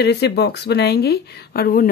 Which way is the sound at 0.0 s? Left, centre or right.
Left.